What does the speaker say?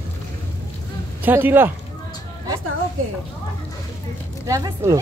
Jadilah. Wes tak oke. Berapa sih? Loh.